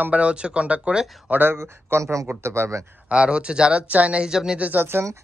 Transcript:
নাম্বারে হচ্ছে কন্ট্যাক্ট করে অর্ডার কনফার্ম করতে পারবেন। আর হচ্ছে যারা চায়না হিজাব নিতে চাচ্ছেন,